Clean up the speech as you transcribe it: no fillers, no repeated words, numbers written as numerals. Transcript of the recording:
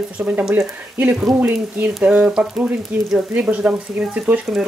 Чтобы они там были или кругленькие, или подкругленькие их делать, либо же там с всякими цветочками.